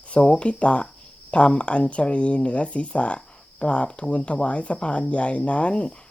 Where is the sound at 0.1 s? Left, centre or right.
Left.